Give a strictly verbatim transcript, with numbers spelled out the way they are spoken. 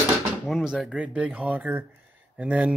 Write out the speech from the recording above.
One was that great big honker, and then